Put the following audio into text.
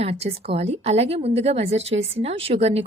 Add చేసుకోవాలి. అలాగే ముందుగా మెజర్ చేసిన షుగర్ని.